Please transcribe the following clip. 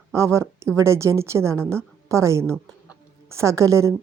അവർ ഇവിടെ ജനിച്ചതാണെന്ന് പറയുന്നു. സകലരും.